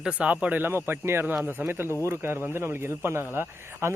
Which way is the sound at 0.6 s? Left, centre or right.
Right.